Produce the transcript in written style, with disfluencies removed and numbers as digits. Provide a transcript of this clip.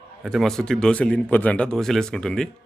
అయితే మా శృతి దోశలు తినిపోతుందంట, దోశలు వేసుకుంటుంది.